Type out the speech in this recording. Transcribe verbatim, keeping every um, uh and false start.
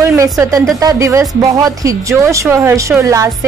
में स्वतंत्रता दिवस बहुत ही जोश व हर्षोल्लास से।